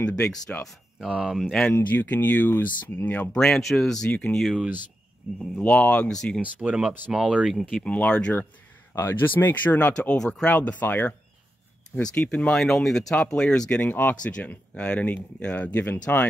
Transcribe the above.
The big stuff. And you can use, branches, you can use logs, you can split them up smaller, you can keep them larger. Just make sure not to overcrowd the fire, because keep in mind only the top layer is getting oxygen at any given time.